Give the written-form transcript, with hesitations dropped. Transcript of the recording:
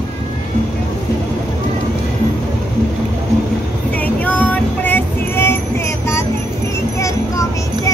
Señor presidente, ratifique el comité.